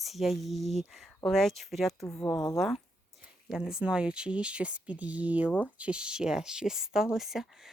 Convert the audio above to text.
Я її ледь врятувала. Я не знаю, чи їй щось під'їло, чи ще щось сталося.